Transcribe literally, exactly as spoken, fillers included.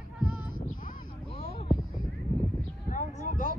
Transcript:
Ground rule double.